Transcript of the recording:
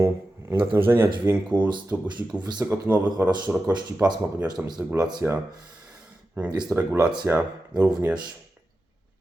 Natężenia dźwięku z głośników wysokotonowych oraz szerokości pasma, ponieważ tam jest regulacja, jest to regulacja również.